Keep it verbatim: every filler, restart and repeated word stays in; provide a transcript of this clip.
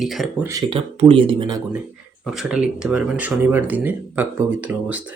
লিখার পর সেটা পুড়িয়ে দিবেন আগুনে। নকশাটা লিখতে পারবেন শনিবার দিনে পাক পবিত্র অবস্থায়।